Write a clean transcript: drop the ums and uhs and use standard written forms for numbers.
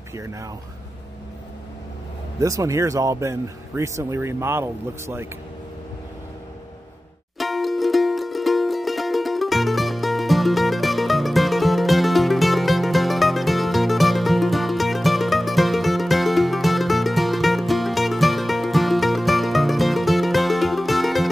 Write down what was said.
Here now. This one here's all been recently remodeled, looks like.